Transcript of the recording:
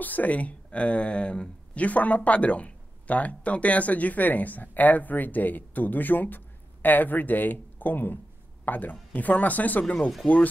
Sei, de forma padrão, tá? Então tem essa diferença. Everyday, tudo junto, everyday, comum, padrão. Informações sobre o meu curso.